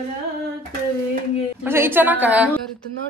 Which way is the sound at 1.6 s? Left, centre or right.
Centre.